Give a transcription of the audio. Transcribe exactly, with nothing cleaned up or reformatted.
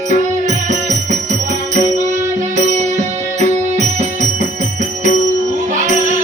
स्वामी माझा. उभा.